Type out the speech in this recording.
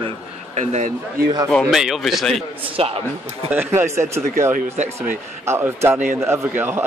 And then you have to... Well, me, obviously. Sam. And I said to the girl who was next to me, out of Danny and the other girl,